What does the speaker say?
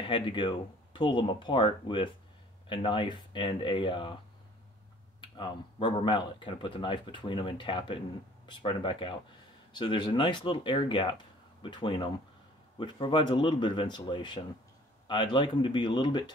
I had to go pull them apart with a knife and a rubber mallet. Kind of put the knife between them and tap it and spread them back out. So there's a nice little air gap between them, which provides a little bit of insulation. I'd like them to be a little bit